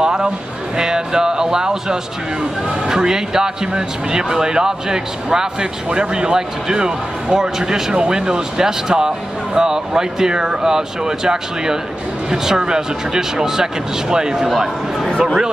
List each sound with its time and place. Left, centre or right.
0.0 s speech: centre
15.0 s speech: centre